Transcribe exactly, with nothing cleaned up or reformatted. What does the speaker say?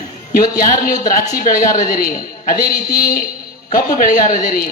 ಇವತ್ತು ಯಾರು ನೀವು ದ್ರಾಕ್ಷಿ ಬೆಳೆಗಾರದಿರಿ, ಅದೇ ರೀತಿ ಕಬ್ಬು ಬೆಳೆಗಾರದಿರಿ.